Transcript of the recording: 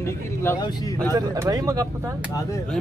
اچھا، رحیم گپ تا؟